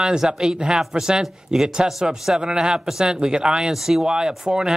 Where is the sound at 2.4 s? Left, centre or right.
Centre.